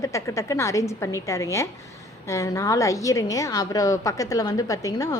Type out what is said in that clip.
டக்கு டக்குன்னு அரேஞ்ச் பண்ணிட்டாருங்க. 4 ஐயருங்க. அப்புறம் பக்கத்தில் வந்து பார்த்திங்கன்னா.